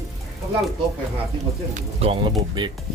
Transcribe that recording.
กำลังตกไป50% กล่องระบบเบรก